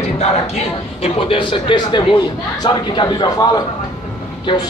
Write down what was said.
De estar aqui e poder ser testemunha. Sabe o que que a Bíblia fala? Que eu